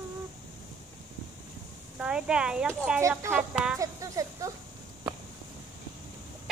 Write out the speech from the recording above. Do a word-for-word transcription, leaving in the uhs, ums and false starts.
너희들 알록달록하다. 쟤또 쟤또.